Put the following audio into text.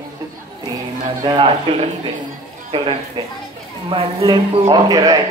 Children's Day, Children's Day. Okay, right.